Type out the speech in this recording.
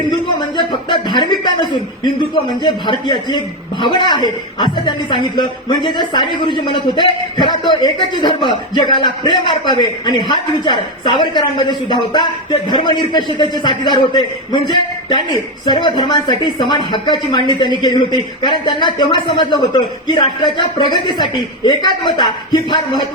हिंदुत्व म्हणजे फक्त धार्मिकता नसून हिंदुत्व म्हणजे भारतीयाची एक भावना आहे, असं त्यांनी सांगितलं. म्हणजे जे साने गुरुजी म्हणत होते, खरा तो एकच धर्म, जगाला प्रेम अर्पावे, आणि हाच विचार सावरकरांमध्ये सुद्धा होता. ते धर्मनिरपेक्षतेचे साथीदार होते. म्हणजे त्यांनी सर्व धर्मांसाठी समान हक्काची मांडणी त्यांनी केली होती, कारण त्यांना तेव्हा समजलं होतं की राष्ट्राच्या प्रगतीसाठी एकात्मता ही फार महत्वाची.